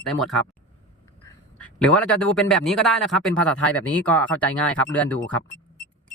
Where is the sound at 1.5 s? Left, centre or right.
Centre.